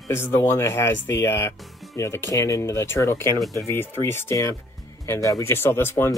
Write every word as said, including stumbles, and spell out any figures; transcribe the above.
This is the one that has the, uh, you know, the cannon, the turtle cannon with the V three stamp. And uh, we just saw this one.